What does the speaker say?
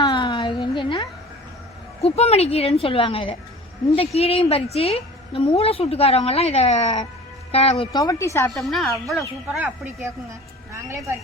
இது வந்து என்ன குப்பைமணி கீரைன்னு சொல்லுவாங்க இதை. இந்த கீரையும் பறித்து இந்த மூளை சூட்டுக்காரவங்கெல்லாம் இதை துவட்டி சாப்பிட்டோம்னா அவ்வளோ சூப்பராக அப்படி கேட்குங்க. நாங்களே பறிச்சு.